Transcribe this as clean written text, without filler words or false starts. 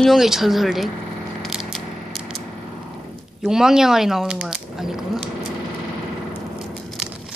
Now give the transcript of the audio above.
공룡의 전설덱. 욕망 양알이 나오는 거 아니구나.